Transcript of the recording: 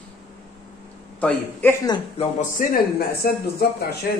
طيب إحنا لو بصينا للمقاسات بالظبط عشان.